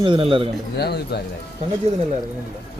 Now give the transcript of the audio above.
இது நல்லா இருக்கு. இதுதான் உரிப்பா. தங்கச்சி இது நல்லா இருக்கு.